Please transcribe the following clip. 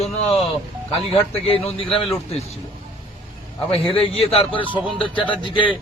জন্য কালীঘাট থেকে নন্দীগ্রামে লড়তে এসেছিল, আবার হেরে গিয়ে তারপরে শোভনদেব চ্যাটার্জিকে